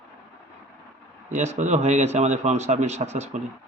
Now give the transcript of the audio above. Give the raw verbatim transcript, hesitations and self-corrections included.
Yes করে হয়ে গেছে আমাদের form submit successfully.